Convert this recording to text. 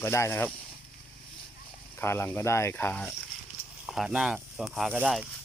ก็ได้นะครับ ขาหลังก็ได้ขาหน้าสองขาก็ได้